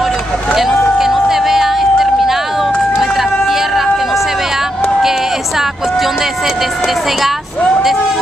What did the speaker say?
Que no se vea exterminado nuestras tierras, que no se vea que esa cuestión de ese gas destruye.